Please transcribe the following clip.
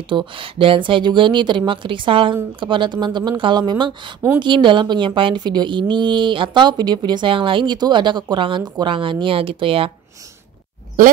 Gitu. Dan saya juga nih terima kritik saran kepada teman-teman kalau memang mungkin dalam penyampaian video ini atau video-video saya yang lain gitu ada kekurangan-kekurangannya gitu ya.